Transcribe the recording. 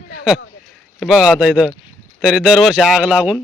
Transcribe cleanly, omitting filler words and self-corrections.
हे बघा आता इथं तरी दरवर्षी आग लागून.